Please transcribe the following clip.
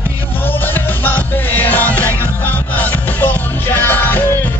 Be rolling in my bed, I'm thinking about my newborn child.